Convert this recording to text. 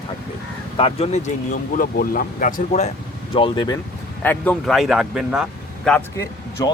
থাকবে। তার জন্যে যে নিয়মগুলো বললাম, গাছের গোড়ায় জল দেবেন, একদম ড্রাই রাখবেন না, গাছকে জল।